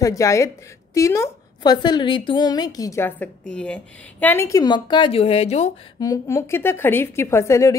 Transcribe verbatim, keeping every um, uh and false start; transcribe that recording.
जायद तीनों फसल ऋतुओं में की जा सकती है। यानी कि मक्का जो है, जो मुख्यतः खरीफ की फसल है और।